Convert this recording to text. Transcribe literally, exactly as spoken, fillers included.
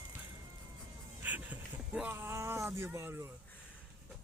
Vaa diye bağırıyorlar.